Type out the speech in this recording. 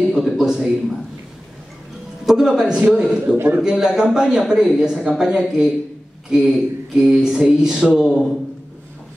O te puede salir mal. ¿Por qué me apareció esto? Porque en la campaña previa, esa campaña que se hizo.